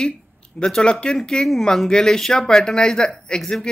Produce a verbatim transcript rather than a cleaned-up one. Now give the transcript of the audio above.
The Chalukyan king Mangalesha patronized the execution.